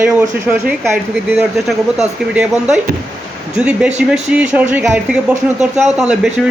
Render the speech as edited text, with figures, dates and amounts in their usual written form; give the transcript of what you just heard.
আমি অবশ্যই সরাসরি গাইড থেকে দিয়ে দেওয়ার চেষ্টা করবো। তো আজকে ভিডিও বন্ধই। যদি বেশি বেশি সরাসরি গাইড থেকে প্রশ্ন উত্তর চাও, তাহলে বেশি বেশি।